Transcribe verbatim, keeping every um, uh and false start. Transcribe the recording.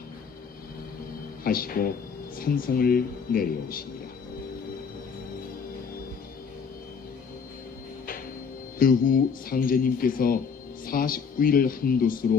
하시고 산성을 내려오시니라. 그 후 상제님께서 사십구 일 한도수로.